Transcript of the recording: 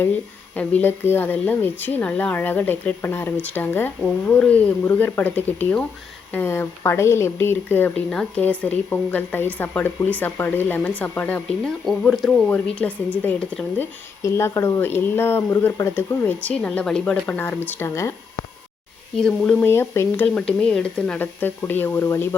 விளக்கு அதெல்லாம் வச்சு நல்லா அழகாக டெக்கரேட் பண்ண ஆரம்பிச்சிட்டாங்க. ஒவ்வொரு முருகர் படத்துக்கிட்டேயும் படையல் எப்படி இருக்குது அப்படின்னா கேசரி, பொங்கல், தயிர் சாப்பாடு, புளி சாப்பாடு, லெமன் சாப்பாடு அப்படின்னு ஒவ்வொருத்தரும் ஒவ்வொரு வீட்டில் செஞ்சதை எடுத்துகிட்டு வந்து எல்லா முருகர் படத்துக்கும் வச்சு நல்லா வழிபாடு பண்ண ஆரம்பிச்சிட்டாங்க. இது முழுமையாக பெண்கள் மட்டுமே எடுத்து நடத்தக்கூடிய ஒரு வழிபாடு.